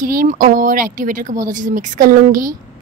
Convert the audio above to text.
Cream और activator को बहुत अच्छे से मिक्स कर लूँगी।